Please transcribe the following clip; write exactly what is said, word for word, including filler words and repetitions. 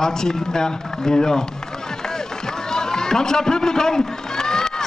Martin er videre. Kom så, publikum!